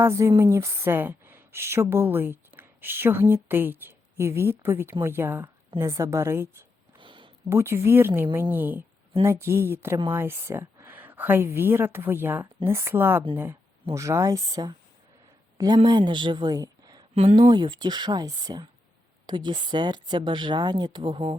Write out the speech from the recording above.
Розказуй мені все, що болить, що гнітить, і відповідь моя не забарить. Будь вірний мені, в надії тримайся, хай віра твоя не слабне, мужайся. Для мене живи, мною втішайся, тоді серця бажання твого.